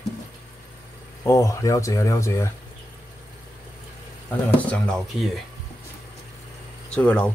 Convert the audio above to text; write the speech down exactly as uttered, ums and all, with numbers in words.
哦，了解啊，了解啊。啊，这嘛是张老起的，这个老。